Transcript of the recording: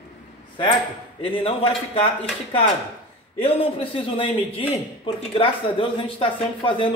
Certo? Ele não vai ficar esticado. Eu não preciso nem medir, porque graças a Deus a gente está sempre fazendo.